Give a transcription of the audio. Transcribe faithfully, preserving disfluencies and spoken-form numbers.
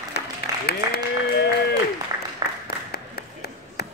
Yeah.